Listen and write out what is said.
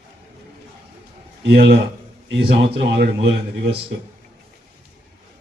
ఇవాళ ఈ సంవత్సరం ఆల్రెడీ మొదలైంది రివర్స్.